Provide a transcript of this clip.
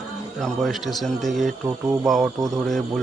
Rampurhat station থেকে টোটো বা auto ধরে।